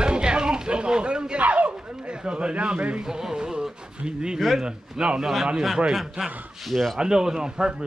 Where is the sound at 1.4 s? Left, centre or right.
Right.